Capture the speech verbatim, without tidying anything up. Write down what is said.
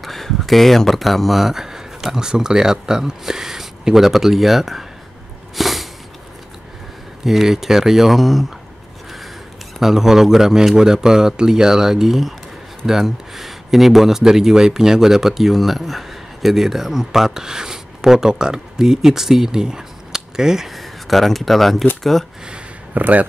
Oke, yang pertama langsung kelihatan. Ini gue dapat Lia, ini Chaeryeong, lalu hologramnya gue dapet Lia lagi, dan ini bonus dari J Y P nya gue dapet Yuna. Jadi ada empat photocard di ITZY ini. Oke, sekarang kita lanjut ke Red.